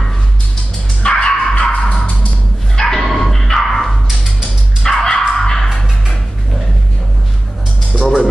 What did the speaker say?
Probaj.